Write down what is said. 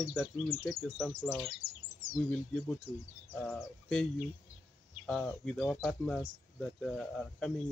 That we will take your sunflower, we will be able to pay you with our partners that are coming.